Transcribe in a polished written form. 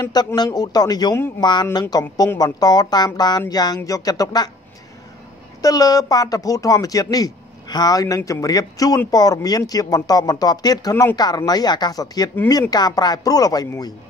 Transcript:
ទឹកនិងឧតុនិយមបាននឹងកំពុងបន្តតាមដានយ៉ាងយកចិត្តទុកដាក់ទៅលើបាតុភូតធម្មជាតិនេះ ហើយនឹងជម្រាបជូនព័ត៌មានជាបន្តបន្ទាប់ទៀតក្នុងករណីអាកាសធាតុមានការប្រែប្រួលអ្វីមួយ។